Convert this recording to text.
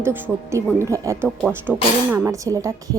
কিন্তু সত্যি বন্ধুরা, এত কষ্ট করে না আমার ছেলেটা খেয়ে।